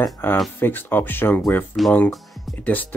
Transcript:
Fixed option with long distance.